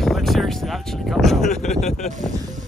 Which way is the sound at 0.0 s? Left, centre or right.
Centre.